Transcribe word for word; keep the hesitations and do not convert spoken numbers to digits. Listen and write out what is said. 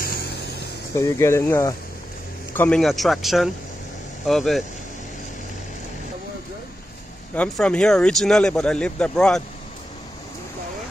So you're getting a coming attraction of it. I'm from here originally, but I lived abroad.